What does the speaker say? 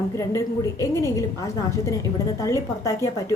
നമുക്ക് രണ്ടുപേർക്കും കൂടി എങ്ങനെയെങ്കിലും ആ നാശത്തിനെ ഇവിടെ നിന്ന് തള്ളി പുറത്താക്കിയാൽ പറ്റൂ.